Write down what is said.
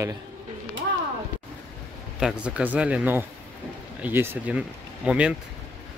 Так, заказали, но есть один момент.